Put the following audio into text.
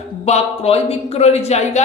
বা ক্রয় বিক্রয়ের জায়গা।